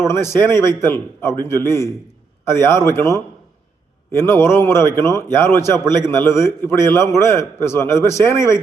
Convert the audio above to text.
உடனே சேனை வைத்தல் அப்படின்னு சொல்லி அது யார் வைக்கணும், என்ன உறவு முறை வைக்கணும், யார் வச்சா பிள்ளைக்கு நல்லது, இப்படியெல்லாம் கூட பேசுவாங்க. அது பேர் சேனை.